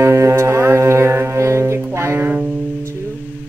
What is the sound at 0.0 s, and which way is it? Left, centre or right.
Music, right.